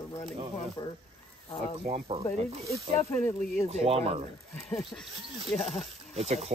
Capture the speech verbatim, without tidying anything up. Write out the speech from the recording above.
Running Oh, yeah. clumper. A clumper. A But it, it definitely is a clumber. runner. Yeah. It's a